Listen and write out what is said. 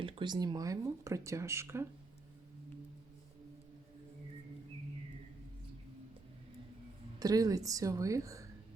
Петельку знімаємо, протяжка, 3 лицьових.